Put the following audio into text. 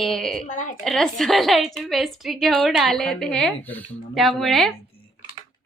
रसमलाईची pastry घेऊन आले हे. त्यामुळे.